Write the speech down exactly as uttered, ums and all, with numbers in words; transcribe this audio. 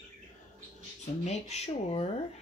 So make sure.